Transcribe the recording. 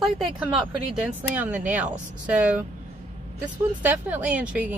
Like they come out pretty densely on the nails, so this one's definitely intriguing.